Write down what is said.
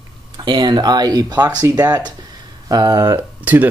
And I epoxied that to the